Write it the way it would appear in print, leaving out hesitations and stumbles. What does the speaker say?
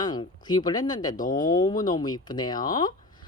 구입을 했는데 너무너무 이쁘네요.